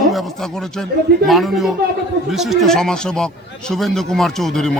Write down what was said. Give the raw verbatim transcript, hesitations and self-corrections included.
ব্যবস্থা করেছেন মাননীয় বিশিষ্ট সমাজসেবক শুভেন্দু কুমার চৌধুরী।